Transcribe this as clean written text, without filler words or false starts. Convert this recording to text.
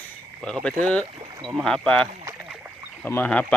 ปล่อยเขาไปเถอะเขามาหาปลา เขามาหาปลา